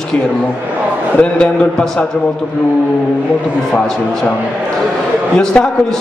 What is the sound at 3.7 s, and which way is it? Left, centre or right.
Speech, centre.